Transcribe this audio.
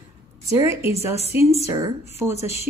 There is a sensor for the